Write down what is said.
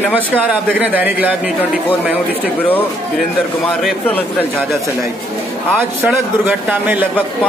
नमस्कार, आप देख रहे हैं दैनिक लाइव न्यूज 24। मैं हूं district bureau Virendra Kumar, referral hospital Jhajha से लाइव। आज सड़क दुर्घटना में लगभग